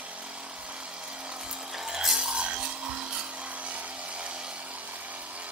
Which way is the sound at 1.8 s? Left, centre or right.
Centre.